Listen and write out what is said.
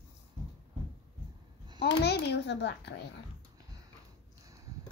Or maybe with a black crayon.